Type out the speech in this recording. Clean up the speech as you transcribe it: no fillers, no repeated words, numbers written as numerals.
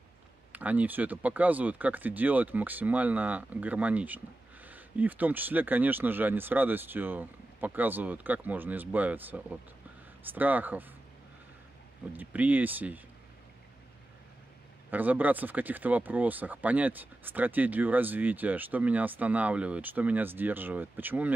Они все это показывают, как это делать максимально гармонично. И в том числе, конечно же, они с радостью показывают, как можно избавиться от страхов, от депрессий, разобраться в каких-то вопросах, понять стратегию развития, что меня останавливает, что меня сдерживает, почему мне